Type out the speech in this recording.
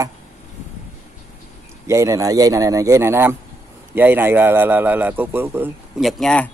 Dây này nè, dây này nè, dây này nè em. Dây này là của Nhật nha.